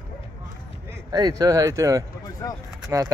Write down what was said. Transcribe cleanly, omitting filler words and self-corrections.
Hey Joe, how you doing? Not.